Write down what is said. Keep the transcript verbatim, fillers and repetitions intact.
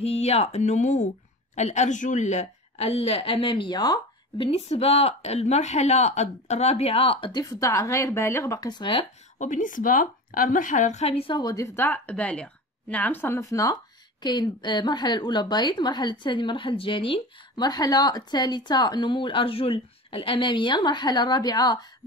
هي نمو الأرجل الأمامية. بالنسبة للمرحلة الرابعة ضفدع غير بالغ، باقي صغير. وبالنسبة للمرحلة الخامسة هو ضفدع بالغ. نعم، صنفنا كاين المرحلة الأولى بيض، المرحلة الثانية مرحلة جنين، المرحلة الثالثة نمو الأرجل الأمامية، المرحلة الرابعة.